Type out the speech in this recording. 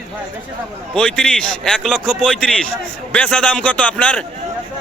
35, 1,35,000। বেচা দাম কত আপনার?